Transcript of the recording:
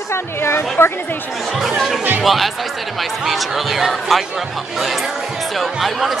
Organization. Well, as I said in my speech earlier, I grew up homeless, so I wanted